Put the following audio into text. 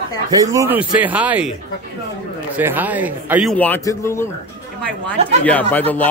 Hey, Lulu, say hi. Say hi. Are you wanted, Lulu? Am I wanted? Yeah, by the law.